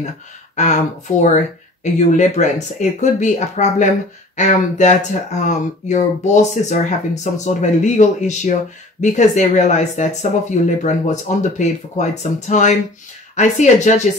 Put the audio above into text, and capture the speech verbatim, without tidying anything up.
Um, for you Librans. It could be a problem um, that um, your bosses are having some sort of a legal issue because they realize that some of you Libran was underpaid for quite some time. I see a judge is.